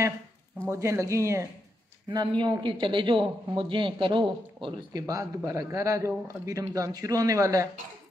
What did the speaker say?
मौजें लगी हैं, नानियों के चले जाओ, मौजें करो और उसके बाद दोबारा घर आ जाओ। अभी रमज़ान शुरू होने वाला है।